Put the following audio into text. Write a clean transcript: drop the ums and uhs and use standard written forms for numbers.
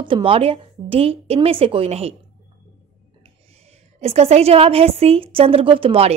Maurya, D इनमें से कोई नहीं। इसका सही जवाब है सी चंद्रगुप्त मौर्य।